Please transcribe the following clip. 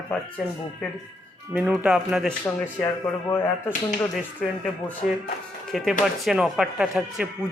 পাচ্ছেন বুফের মেনুটা আপনাদের সঙ্গে শেয়ার করব। এত সুন্দর রেস্টুরেন্টে বসে খেতে পারছেন, অফারটা থাকছে।